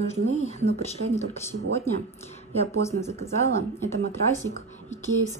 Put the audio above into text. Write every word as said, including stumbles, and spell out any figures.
Нужны, но пришли они только сегодня. Я поздно заказала. Это матрасик Икеевский.